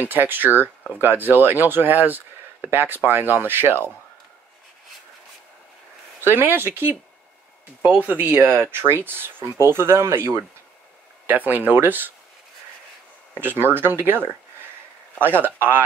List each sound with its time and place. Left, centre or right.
0.0 s speech: right
6.2 s speech: right
11.2 s speech: right
13.3 s speech: right
15.4 s speech: right